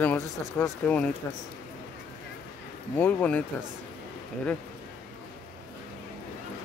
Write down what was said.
Tenemos estas cosas, qué bonitas. Muy bonitas. Mire.